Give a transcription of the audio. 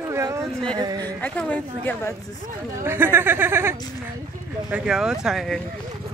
We are all tired. I can't wait to get back to school. Like, you're all tired.